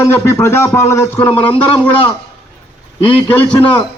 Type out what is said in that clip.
అని చెప్పి ప్రజాపాలన తెచ్చుకున్న మనందరం కూడా ఈ గెలిచిన.